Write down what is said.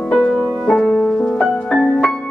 (no speech)